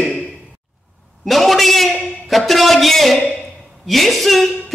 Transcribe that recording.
நம்முடைய கர்த்தராகிய இயேசு.